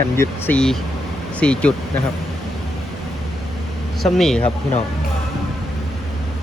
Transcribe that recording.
นยึด4จุดนะครับ ซ้ำนี่ครับพี่น้อง